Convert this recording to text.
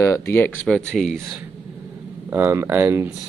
The expertise and